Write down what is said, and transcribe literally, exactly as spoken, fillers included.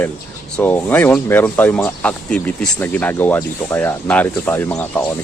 So ngayon, meron tayong mga activities na ginagawa dito kaya narito tayo, mga ka-Onyx.